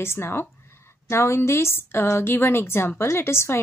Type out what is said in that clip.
Now in this given example, let us find